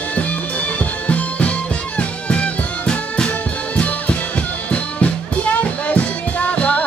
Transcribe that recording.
Pierweś mi dawaj.